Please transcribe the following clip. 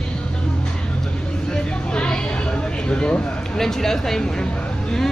La enchilada está bien buena.